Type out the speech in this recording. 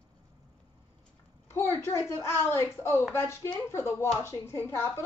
Portraits of Alex Ovechkin for the Washington Capitals.